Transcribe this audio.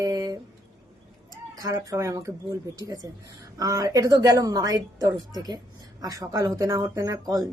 খারাপ সবাই আমাকে বলবে, ঠিক আছে। আর এটা তো গেল মায়ের তরফ থেকে। আর সকাল হতে না হতে না কল।